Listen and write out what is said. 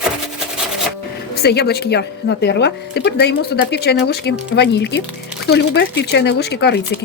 Все, яблучки я натерла. Тепер даємо сюди пів чайної ложки ванільки. Хто любить, пів чайної ложки кориці.